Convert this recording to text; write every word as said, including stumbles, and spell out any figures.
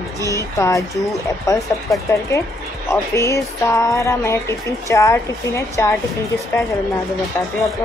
सब्जी, काजू, एप्पल सब कट करके। और फिर सारा मैं टिफ़िन, चार टिफ़िन है, चार टिफ़िन किसका है चलो मैं आगे बताती हूँ आप लोग।